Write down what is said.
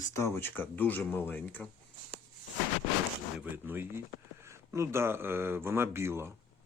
Підставочка дуже маленька, майже не видно її. Ну да, вона біла.